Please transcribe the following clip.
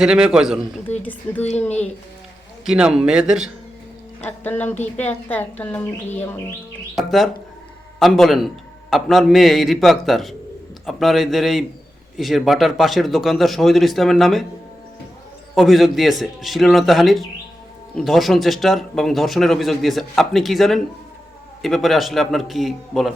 ছেলে মেয়ে কয়জন? দুই মেয়ে। কি নাম মেয়েদের? একটার নাম রিপা আক্তার, একটার নাম রিয়া মণি আক্তার। আমি বলেন, আপনার মেয়ে এই রিপা আক্তার আপনার এদের এই ইসের বাটার পাশের দোকানদার শহীদুল ইসলামের নামে অভিযোগ দিয়েছে, শ্লীলতাহানির, ধর্ষণ চেষ্টার এবং ধর্ষণের অভিযোগ দিয়েছে। আপনি কি জানেন এ ব্যাপারে? আসলে আপনার কি বলার?